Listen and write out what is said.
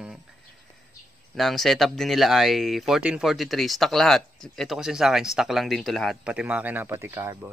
Ng setup din nila ay 1443, stock lahat. Ito kasi sa akin, stock lang din to lahat, pati makina, pati carbo.